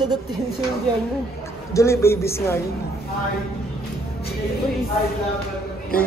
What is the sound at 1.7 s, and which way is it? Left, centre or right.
Speech, centre.